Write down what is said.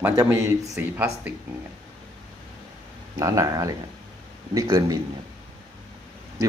มันจะมีสีพลาสติกเนี่ย หนาๆเลยฮะ นี่เกินมิลครับ นี่